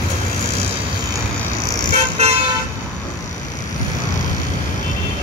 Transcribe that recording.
(no speech)